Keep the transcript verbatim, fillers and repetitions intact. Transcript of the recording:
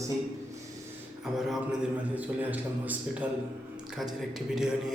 আবারও আপনাদের মাঝে চলে আসলাম হসপিটাল কাজের একটি ভিডিও নিয়ে।